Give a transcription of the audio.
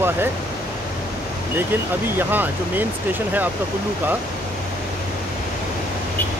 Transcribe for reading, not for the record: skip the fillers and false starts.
है, लेकिन अभी यहाँ जो मेन स्टेशन है आपका कुल्लू का।